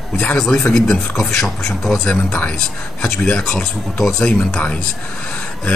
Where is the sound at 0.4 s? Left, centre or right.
Centre.